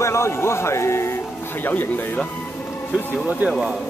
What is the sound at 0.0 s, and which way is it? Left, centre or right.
Speech, left.